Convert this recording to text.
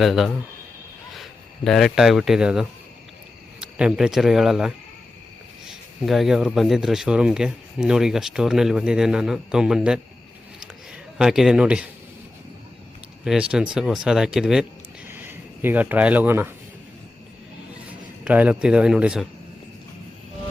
ಅದು ಡೈರೆಕ್ಟ್ ಆಗಿಬಿಟ್ಟಿದೆ, ಅದು ಟೆಂಪ್ರೇಚರು ಹೇಳಲ್ಲ. ಹೀಗಾಗಿ ಅವರು ಬಂದಿದ್ದರು ಶೋರೂಮ್ಗೆ. ನೋಡಿ, ಈಗ ಸ್ಟೋರ್ನಲ್ಲಿ ಬಂದಿದ್ದೆ ನಾನು, ತೊಗೊಂಬಂದೆ, ಹಾಕಿದೆ ನೋಡಿ. ರೆಸಿಸ್ಟೆನ್ಸ್ ಹೊಸದು ಹಾಕಿದ್ವಿ. ಈಗ ಟ್ರಯಲ್ ಹೋಗೋಣ. ಟ್ರಯಲ್ ಹೋಗ್ತಿದ್ದೇವೆ ನೋಡಿ ಸರ್.